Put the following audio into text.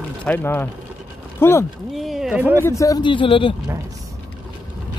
Zeitnah. Pullern! Nee, da vorne gibt es eine öffentliche Toilette. Nice.